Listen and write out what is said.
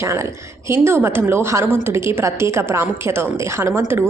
Channel. Hindu మతంలో హనుమంతుడికి ప్రత్యేక ప్రాముఖ్యత ఉంది. హనుమంతుడు